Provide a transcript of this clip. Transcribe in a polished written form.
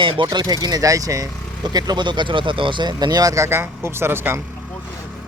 Bottle ફેંકીને જાય છે તો કેટલો બધો કચરો થતો હશે. ધન્યવાદ કાકા, ખૂબ સરસ કામ.